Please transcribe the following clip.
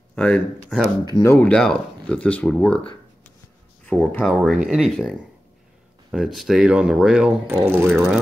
I have no doubt that this would work for powering anything. It stayed on the rail all the way around.